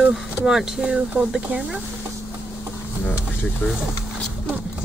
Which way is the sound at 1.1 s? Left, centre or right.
Centre.